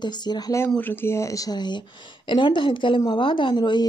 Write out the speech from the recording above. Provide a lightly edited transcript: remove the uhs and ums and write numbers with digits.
تفسير أحلام والرقية الشرعية. النهاردة هنتكلم مع بعض عن رؤية.